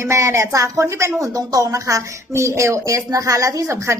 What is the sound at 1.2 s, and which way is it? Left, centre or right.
A woman's voice, right.